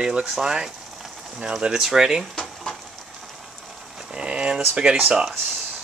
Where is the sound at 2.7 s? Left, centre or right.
Centre.